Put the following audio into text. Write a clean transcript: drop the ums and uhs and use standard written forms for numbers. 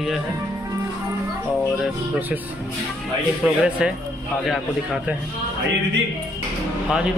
दिया है और process in progress है, आगे आपको दिखाते हैं। आइए दीदी। हाँ जी।